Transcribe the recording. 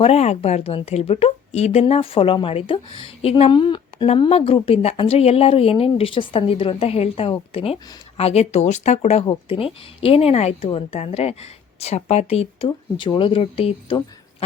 ಹೊರೆ ಆಗಬಾರ್ದು ಅಂತ ಹೇಳ್ಬಿಟ್ಟು ಇದನ್ನು ಫಾಲೋ ಮಾಡಿದ್ದು. ಈಗ ನಮ್ಮ ನಮ್ಮ ಗ್ರೂಪಿಂದ ಅಂದರೆ ಎಲ್ಲರೂ ಏನೇನು ಡಿಶಸ್ ತಂದಿದ್ರು ಅಂತ ಹೇಳ್ತಾ ಹೋಗ್ತೀನಿ, ಹಾಗೆ ತೋರಿಸ್ತಾ ಕೂಡ ಹೋಗ್ತೀನಿ. ಏನೇನಾಯಿತು ಅಂತ ಅಂದರೆ, ಚಪಾತಿ ಇತ್ತು, ಜೋಳದ ರೊಟ್ಟಿ ಇತ್ತು.